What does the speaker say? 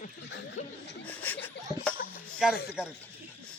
Correct correct.